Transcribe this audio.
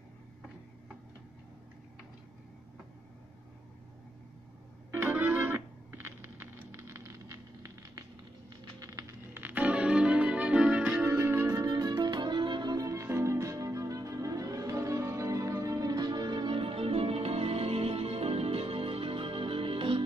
(no speech)